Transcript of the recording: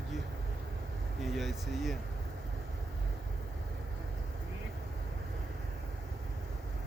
І яйця є.